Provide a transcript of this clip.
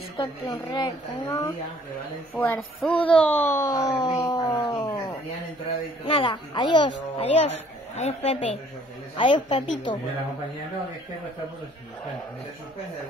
Scorpion Rex, no. Fuerzudo. Nada, adiós, adiós, adiós Pepe. Adiós Pepito. La compañía no, es que nuestra Se suspende.